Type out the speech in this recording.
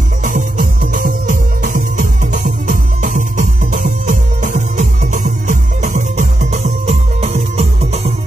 (no speech)